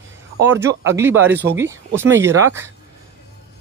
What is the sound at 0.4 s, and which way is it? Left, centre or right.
Speech, centre.